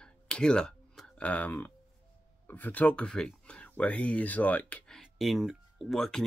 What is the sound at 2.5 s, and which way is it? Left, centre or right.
Speech, left.